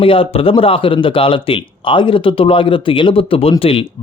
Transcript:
அம்மையார் பிரதமராக இருந்த காலத்தில் 1971இல்.